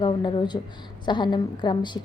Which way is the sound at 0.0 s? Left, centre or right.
Left.